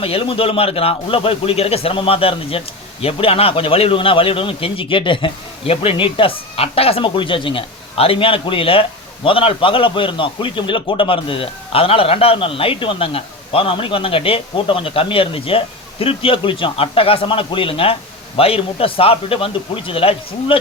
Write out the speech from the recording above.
எலும்பு தோலுமா இருக்கிறான். உள்ளே போய் குளிக்கிறதுக்கு சிரமமாக தான் இருந்துச்சு. எப்படி அண்ணா கொஞ்சம் வழி விடுங்கண்ணா வழி விடுங்கன்னு கெஞ்சி கேட்டு எப்படி நீட்டாக அட்டகாசமாக குளிச்சாச்சுங்க. அருமையான குளியில். முத நாள் பகலில் போயிருந்தோம், குளிக்க முடியல, கூட்டமாக இருந்தது. அதனால் ரெண்டாவது நாள் நைட்டு வந்தாங்க. 11 மணிக்கு வந்தங்காட்டி கூட்டம் கொஞ்சம் கம்மியாக இருந்துச்சு. திருப்தியாக குளித்தோம். அட்டகாசமான குளியலுங்க. வயிறு முட்டை சாப்பிட்டுட்டு வந்து குளிச்சதில் ஃபுல்லாக.